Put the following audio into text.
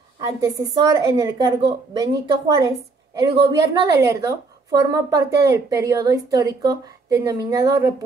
Antecesor en el cargo Benito Juárez. El gobierno de Lerdo formó parte del periodo histórico denominado